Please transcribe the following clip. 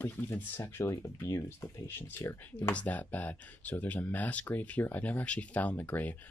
They even sexually abused the patients here. It was that bad. So there's a mass grave here. I've never actually found the grave.